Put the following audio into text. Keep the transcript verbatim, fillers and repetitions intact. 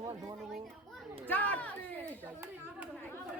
চারটি।